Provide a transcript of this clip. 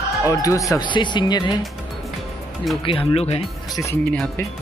और जो सबसे सीनियर है जो कि हम लोग हैं सबसे सीनियर यहाँ पे।